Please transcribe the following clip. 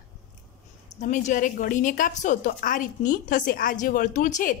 તમે જ્યારે ગળીને કાપશો તો આ રીતની થશે. આ જે વર્તુળ છે.